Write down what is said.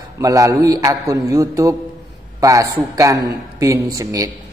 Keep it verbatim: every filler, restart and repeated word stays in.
melalui akun YouTube Pasukan Bin Smith.